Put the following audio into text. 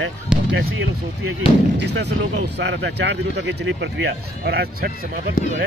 और कैसे ये लोग सोचती है कि जिस तरह से लोगों का उत्साह रहता है, 4 दिनों तक ये चली प्रक्रिया और आज छठ समापन की है।